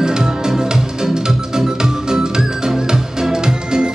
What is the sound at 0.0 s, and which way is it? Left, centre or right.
Music, centre.